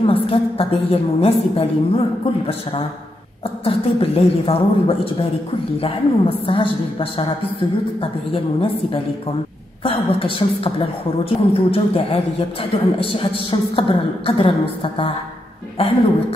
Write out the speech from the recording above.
الماسكات الطبيعية المناسبة لنوع كل بشرة. الترطيب الليلي ضروري وإجباري كل ليلة. عملوا مساج للبشرة بالزيوت الطبيعية المناسبة لكم. ضعوا واقي الشمس قبل الخروج، يكون ذو جودة عالية. ابتعدوا عن أشعة الشمس قدر المستطاع. اعملوا.